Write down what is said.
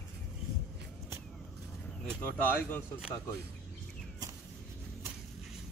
नहीं तो आई कौन सकता कोई।